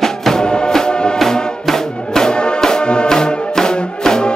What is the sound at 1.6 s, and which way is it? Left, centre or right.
Music, centre.